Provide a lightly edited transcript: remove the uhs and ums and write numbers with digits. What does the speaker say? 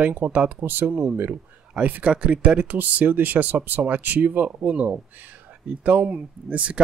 Em contato com o seu número. Aí fica a critério seu deixar essa opção ativa ou não. Então, nesse